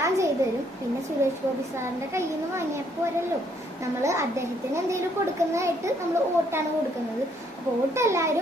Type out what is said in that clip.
ചെയ്തു തരും. പിന്നെ സുരേഷ് ഗോപി സാറിന്റെ കയ്യിൽ നിന്ന് വാങ്ങിയാൽ പോരല്ലോ, നമ്മൾ അദ്ദേഹത്തിന് എന്തെങ്കിലും കൊടുക്കുന്നതായിട്ട് നമ്മൾ വോട്ടാണ് കൊടുക്കുന്നത്. അപ്പോൾ വോട്ട് എല്ലാവരും.